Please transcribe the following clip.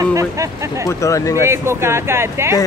Tokota wana ndenge. Ekokaka te.